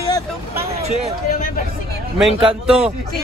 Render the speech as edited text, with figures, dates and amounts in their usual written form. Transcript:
Che, me encantó.